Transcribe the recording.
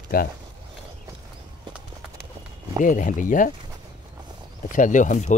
का दे रहे हैं भैया। अच्छा लो हम झोला।